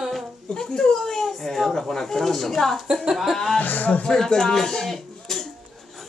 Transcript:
È tuo questo. Ora buon altro anno. Grazie. Guarda, Babbo Natale.